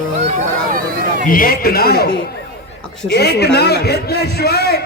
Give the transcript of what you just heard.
तुम्हाला अगोदर मी दाखवलं, एक नाव पडदे अक्षरशः सोडावे एक नाव लागले. घेतल्याशिवाय.